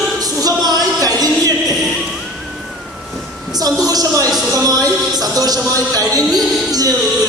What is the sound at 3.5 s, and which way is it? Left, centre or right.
Music, right.